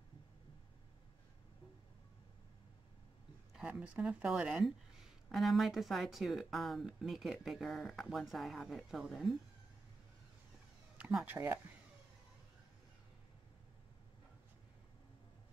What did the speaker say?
Okay, I'm just going to fill it in, and I might decide to make it bigger once I have it filled in. I'm not sure yet.